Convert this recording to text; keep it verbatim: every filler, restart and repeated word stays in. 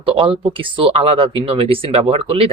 অল্প কিছু আলাদা ভিন্ন মেডিসিন ব্যবহার করলেই।